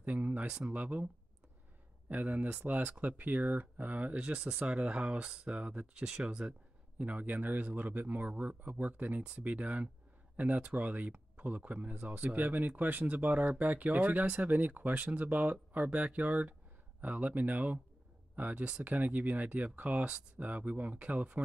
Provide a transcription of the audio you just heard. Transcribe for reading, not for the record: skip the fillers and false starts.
Thing nice and level. And then this last clip here is just the side of the house that just shows that, again, there is a little bit more work that needs to be done. And that's where all the pool equipment is also. If you have any questions about our backyard, if you guys have any questions about our backyard, let me know. Just to kind of give you an idea of cost, we went with California.